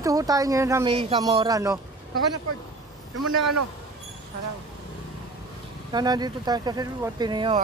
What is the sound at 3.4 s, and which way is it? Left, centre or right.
Speech, right.